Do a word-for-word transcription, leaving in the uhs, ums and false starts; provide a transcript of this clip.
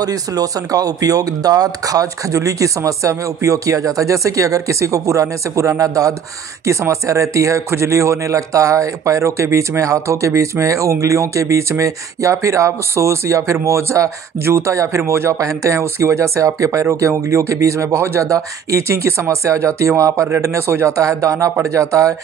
और इस लोशन का उपयोग दाद, खाज, खुजली की समस्या में उपयोग किया जाता है। जैसे कि अगर किसी को पुराने से पुराना दाद की समस्या रहती है, खुजली होने लगता है पैरों के बीच में, हाथों के बीच में, उंगलियों के बीच में, या फिर आप शूज़ या फिर मोज़ा, जूता या फिर मोज़ा पहनते हैं, उसकी वजह से आपके पैरों के उंगलियों के बीच में बहुत ज़्यादा ईचिंग की समस्या आ जाती है, वहाँ पर रेडनेस हो जाता है, दाना पड़ जाता है।